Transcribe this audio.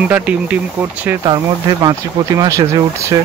Team team করছে, তার মধ্যে মাতৃ প্রতিমা সেজে উঠছে।